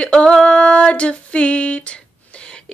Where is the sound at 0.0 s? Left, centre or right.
Left.